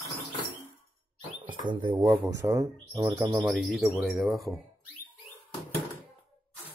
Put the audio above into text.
Bastante guapo, ¿saben? Está marcando amarillito por ahí debajo.